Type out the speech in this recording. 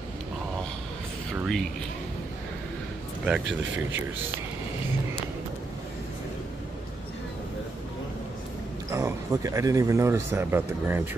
All three Back to the Futures. Oh, look, I didn't even notice that about the Grand.